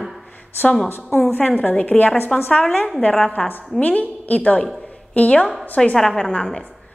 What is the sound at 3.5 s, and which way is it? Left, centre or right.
A woman's voice, left.